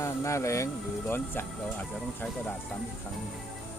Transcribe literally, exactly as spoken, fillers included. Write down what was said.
หน้าแล้งหรือร้อนจัดเราอาจจะต้องใช้กระดาษซ้ำอีกครั้งหนึ่ง